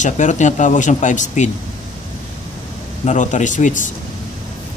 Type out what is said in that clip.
Siya, pero tinatawag siyang 5 speed na rotary switch.